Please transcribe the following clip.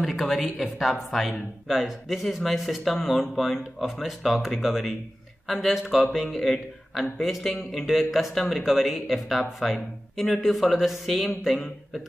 Recovery ftab file. Guys, this is my system mount point of my stock recovery. I'm just copying it and pasting into a custom recovery ftab file. You need to follow the same thing with